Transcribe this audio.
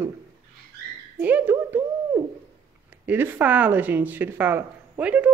E Dudu! Ele fala, gente, ele fala: Oi, Dudu!